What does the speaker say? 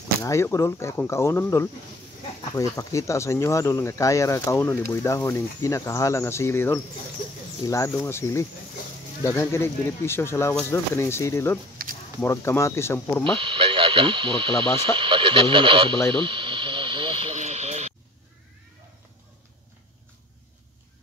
Mangayo ko dol kay akong kaunon dol. Ako ipakita sa inyo ha dol nga kaya ra kaunon ni Boy Dahon ning pinakahala nga sili dol. Ilado nga sili. Daghan kini benepisyo sa lawas dol kaning sili dol. Murag kamatis ang porma. Murag kalabasa. Dalhon ako sa balay dol.